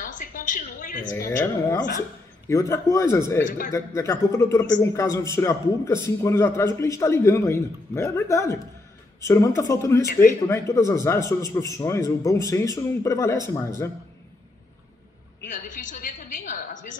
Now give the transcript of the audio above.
Você continua e eles continuam, sabe? E outra coisa, daqui a pouco a doutora pegou um caso na Defensoria Pública, 5 anos atrás, o cliente está ligando ainda. Não é verdade. O ser humano está faltando respeito, né? Em todas as áreas, todas as profissões, o bom senso não prevalece mais, né? E a Defensoria também, às vezes.